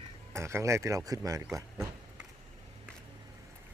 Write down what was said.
ครั้งแรกที่เราขึ้นมาดีกว่าเนาะ